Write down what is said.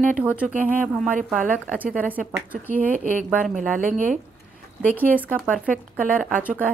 Minute हो चुके हैं। अब हमारी पालक अच्छी तरह से पक चुकी है। एक बार मिला लेंगे। देखिए इसका परफेक्ट कलर आ चुका।